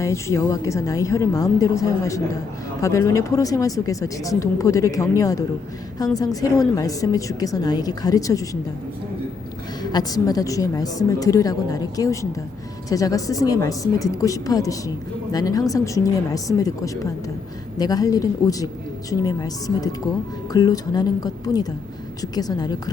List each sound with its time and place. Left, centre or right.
0.0 s speech: centre
9.9 s speech: centre